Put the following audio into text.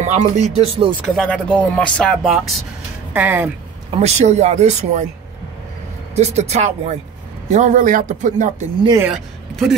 I'm gonna leave this loose because I got to go in my side box, and I'm gonna show y'all this one. This the top one. You don't really have to put nothing there. You put